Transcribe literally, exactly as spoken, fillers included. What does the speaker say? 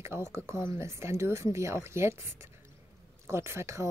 Auch gekommen ist, dann dürfen wir auch jetzt Gott vertrauen.